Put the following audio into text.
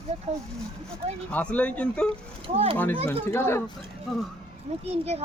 আসলেই কিন্তু পানিশমেন্ট, ঠিক আছে? আমি তিনটে।